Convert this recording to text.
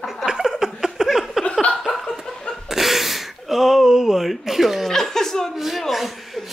Oh my god. That's unreal.